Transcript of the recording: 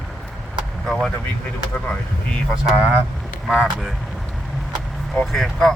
ก็ว่าจะวิ่งให้ดูสักหน่อย พี่เขาช้ามากเลย โอเคก็